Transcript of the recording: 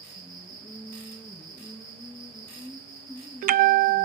(no speech)